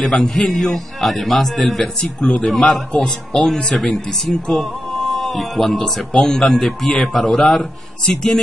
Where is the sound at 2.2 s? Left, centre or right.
Left.